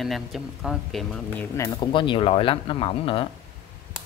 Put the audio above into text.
Anh em, chứ có kèm nhiều cái này nó cũng có nhiều loại lắm, nó mỏng nữa.